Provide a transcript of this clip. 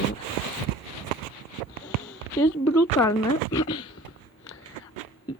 To jest brutalne.